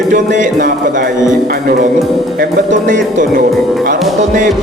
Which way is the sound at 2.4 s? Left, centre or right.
Right.